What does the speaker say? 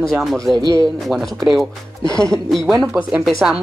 Nos llevamos re bien, bueno, eso creo. Y bueno, pues empezamos.